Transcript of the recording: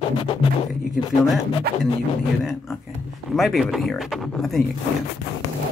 Okay, you can feel that and you can hear that. Okay, you might be able to hear it. I think you can.